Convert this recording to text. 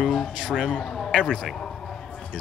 Trim, everything.